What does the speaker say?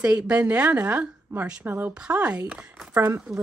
A banana marshmallow pie from